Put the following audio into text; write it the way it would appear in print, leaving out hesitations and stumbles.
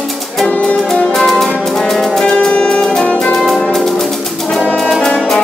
(no speech)